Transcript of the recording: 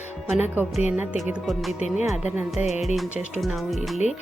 ಒಣ ಕೊಬ್ಬರಿಯನ್ನು ತೆಗೆದುಕೊಂಡಿದ್ದೇನೆ. ಅದರ ನಂತರ 2 ಇಂಚಷ್ಟು ನಾವು ಇಲ್ಲಿ.